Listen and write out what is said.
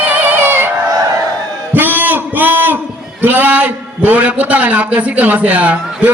হু হু দুলাভাই, বউরে কোথা লাগে আপনার শিকার মাসে।